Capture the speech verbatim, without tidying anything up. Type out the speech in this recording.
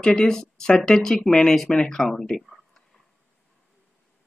Subject is Strategic Management Accounting.